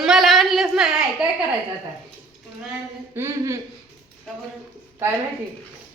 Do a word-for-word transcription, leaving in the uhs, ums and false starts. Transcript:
मला आणलंच नाही आहे, काय करायचं आता? तुला नाही आणलं? हम्म हम्म. का बरं? काय माहिती.